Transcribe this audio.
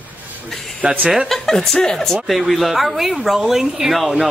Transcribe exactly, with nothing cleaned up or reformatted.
That's it? That's it. One day we love you. Are we rolling here? No, no.